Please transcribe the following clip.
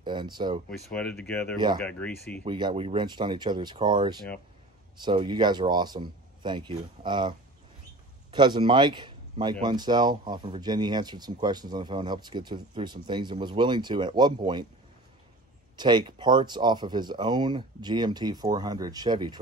And so we sweated together. Yeah, we got greasy. We wrenched on each other's cars. Yep. So you guys are awesome. Thank you. Cousin Mike Munsell, off in Virginia, answered some questions on the phone, helped us get through some things, and was willing to, at one point, take parts off of his own GMT 400 Chevy truck.